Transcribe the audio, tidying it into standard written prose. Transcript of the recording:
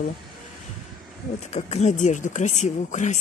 Вот как надежду красиво украсить.